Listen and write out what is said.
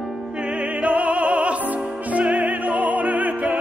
Hélas, j'ai dans le cœur.